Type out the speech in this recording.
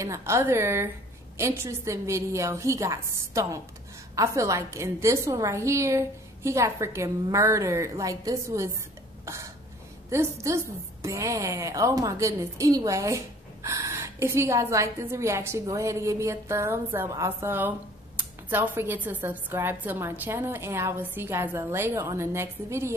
In the other interesting video, he got stomped. I feel like in this one right here, he got freaking murdered. Like, this was bad. Oh my goodness. Anyway, if you guys like this reaction, go ahead and give me a thumbs up. Also, don't forget to subscribe to my channel, and I will see you guys later on the next video.